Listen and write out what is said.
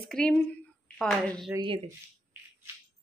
Ice cream और ये देखो।